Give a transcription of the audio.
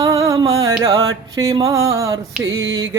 രാമരാക്ഷിമാർ.